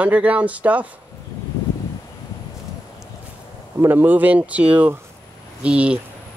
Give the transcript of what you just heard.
Underground stuff. I'm going to move into the